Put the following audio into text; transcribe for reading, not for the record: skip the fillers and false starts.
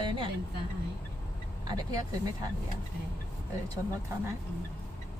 เนี่ย เลนซ้าย อ่ะเดี๋ยวพี่ก็คืนไม่ทันเดียว เออชนรถเขานะ อืม